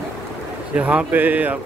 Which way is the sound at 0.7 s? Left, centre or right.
Right.